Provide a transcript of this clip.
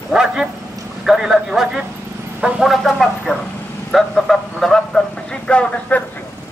Wajib, sekali lagi wajib, menggunakan masker dan tetap menerapkan physical distancing.